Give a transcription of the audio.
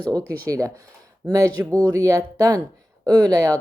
O kişiyle. Mecburiyetten öyle ya.